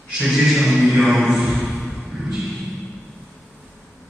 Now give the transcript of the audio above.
60 milionów ludzi.